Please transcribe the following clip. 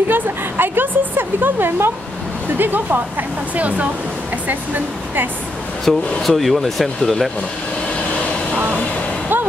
Because I got so sad because my mom today go for Tan Tock Seng also assessment test. So you want to send to the lab or not? What